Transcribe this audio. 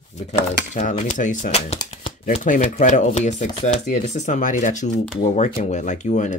Because, child, let me tell you something. They're claiming credit over your success. Yeah, this is somebody that you were working with. Like you were in a